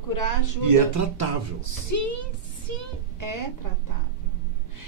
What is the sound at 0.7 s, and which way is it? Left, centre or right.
Speech, right.